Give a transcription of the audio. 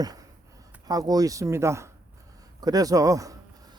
하고 있습니다. 그래서